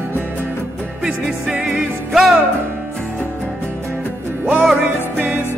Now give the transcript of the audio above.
Business is guns. War is business.